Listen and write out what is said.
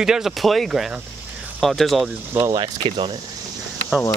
There's a playground. Oh, there's all these little ass kids on it. Oh, well.